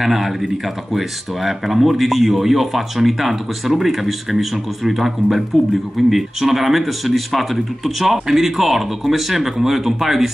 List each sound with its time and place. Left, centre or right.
0.0 s speech: centre